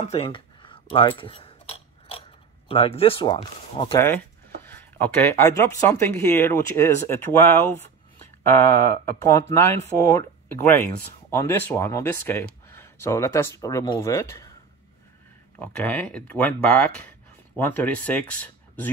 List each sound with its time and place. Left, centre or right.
0.0 s a sound: left
2.7 s speech: left
4.7 s speech: centre
15.6 s speech: centre